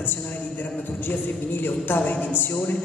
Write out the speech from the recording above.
Nazionale di Drammaturgia Femminile, ottava edizione.